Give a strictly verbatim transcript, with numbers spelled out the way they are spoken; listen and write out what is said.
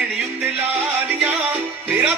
اتے لالیاں میرا۔